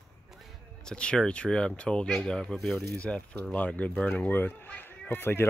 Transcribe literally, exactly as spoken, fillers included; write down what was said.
It's a cherry tree. I'm told that uh, we'll be able to use that for a lot of good burning wood. Hopefully get